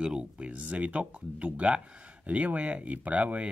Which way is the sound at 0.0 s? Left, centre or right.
Right.